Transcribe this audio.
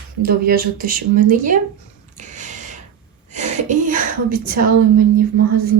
Дов'яжу те, що в мене є. І обіцяли мені в магазині.